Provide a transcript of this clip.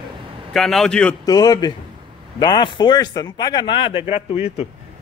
Canal de YouTube. Dá uma força, não paga nada, é gratuito.